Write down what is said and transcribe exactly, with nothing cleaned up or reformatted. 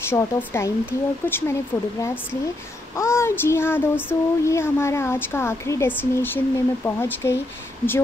Short of time थी और कुछ मैंने फ़ोटोग्राफ्स लिए। और जी हाँ दोस्तों, ये हमारा आज का आखिरी डेस्टिनेशन में मैं पहुंच गई जो।